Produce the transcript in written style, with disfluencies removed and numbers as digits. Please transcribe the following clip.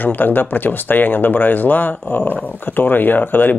Тогда, противостояние добра и зла, которое я когда-либо